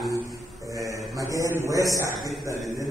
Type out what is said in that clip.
مجال واسع جدا ان.